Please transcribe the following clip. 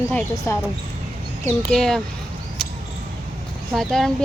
થાય તો સારું, કેમ કે વાતાવરણ બી.